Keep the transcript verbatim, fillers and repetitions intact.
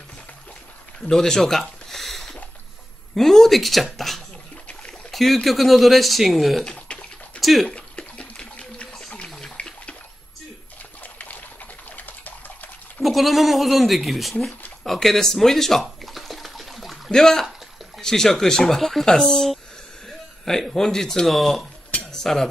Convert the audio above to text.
どうでしょうか。もうできちゃった。究極のドレッシングツー。もうこのまま保存できるしね。OK です。もういいでしょう。では、試食します。はい、本日のサラダ。